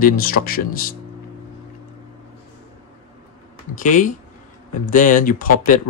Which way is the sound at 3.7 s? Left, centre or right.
Left.